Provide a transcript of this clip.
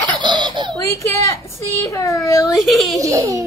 We can't see her really.